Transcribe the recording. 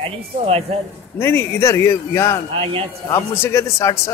40 तो है सर। नहीं नहीं, इधर ये यहाँ। हाँ, यहाँ। आप मुझसे कहते 60 साल।